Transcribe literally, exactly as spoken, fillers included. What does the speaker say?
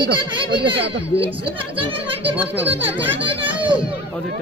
बस्यो।